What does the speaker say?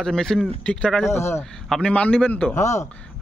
আচ্ছা, মেশিন ঠিকঠাক আছে তো? হ্যাঁ। আপনি মাল নেবেন তো? হ্যাঁ।